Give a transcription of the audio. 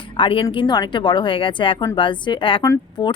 আরিয়ান কিন্তু অনেকটা বড় হয়ে গেছে, এখন বাজছে, এখন।